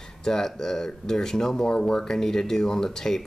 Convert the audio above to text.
that there's no more work I need to do on the tape.